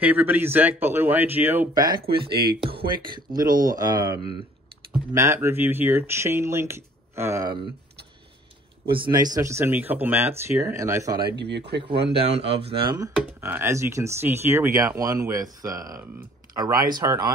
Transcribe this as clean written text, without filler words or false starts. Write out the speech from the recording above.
Hey everybody, Zach Butler YGO, back with a quick little mat review here. Chainlink was nice enough to send me a couple mats here, and I thought I'd give you a quick rundown of them. As you can see here, we got one with a Rise Heart on.